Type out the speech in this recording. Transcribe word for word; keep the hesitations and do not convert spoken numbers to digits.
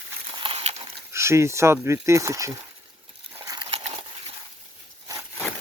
шістдесят дві тисячі.